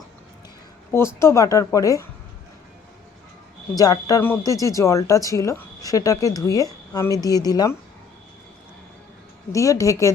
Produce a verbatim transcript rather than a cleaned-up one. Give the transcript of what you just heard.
পোস্ত বাটার পরে জারটার মধ্যে যে জলটা ছিল সেটাকে ধুয়ে আমি দিয়ে দিলাম, দিয়ে ঢেকে।